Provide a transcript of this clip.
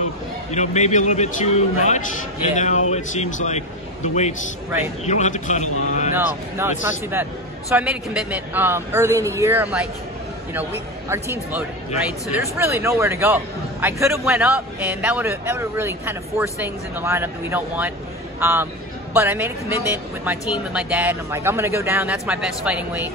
You know, maybe a little bit too much, and now it seems like the weight's you don't have to cut a lot. No, it's not too bad. So I made a commitment early in the year. I'm like, you know, our team's loaded, right? So there's really nowhere to go. I could have went up, and that would have really kind of forced things in the lineup that we don't want. But I made a commitment with my team, with my dad, and I'm like, I'm going to go down. That's my best fighting weight.